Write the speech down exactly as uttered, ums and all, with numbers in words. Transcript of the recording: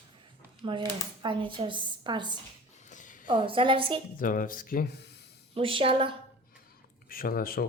Może panie coś z Barcy. O, Zalewski, Zalewski. Musiala. Musiala.